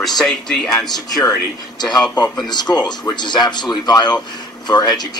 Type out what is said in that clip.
Safety and security to help open the schools, which is absolutely vital for education.